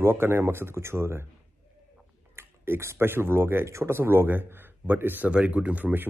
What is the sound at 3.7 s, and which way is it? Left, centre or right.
Speech, right.